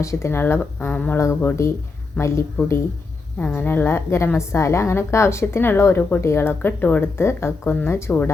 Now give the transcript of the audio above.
ആവശ്യത്തിനുള്ള മുളക് പൊടി, മല്ലിപ്പൊടി, അങ്ങനെയുള്ള ഗരം മസാല, അങ്ങനെയൊക്കെ ആവശ്യത്തിനുള്ള ഓരോ പൊടികളൊക്കെ ഇട്ട് കൊടുത്ത് അതൊക്കെ ഒന്ന്.